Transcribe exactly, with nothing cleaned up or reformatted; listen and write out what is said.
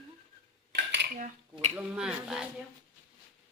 เดี๋ยว ขูดลงมาบาด เดี๋ยว